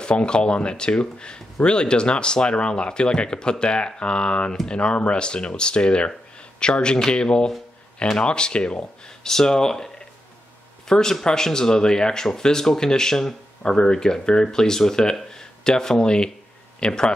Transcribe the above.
Phone call on that too. Really does not slide around a lot. I feel like I could put that on an armrest and it would stay there. Charging cable and aux cable. So first impressions of the actual physical condition are very good. Very pleased with it. Definitely impressed.